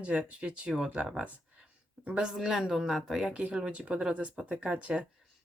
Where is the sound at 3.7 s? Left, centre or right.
Right.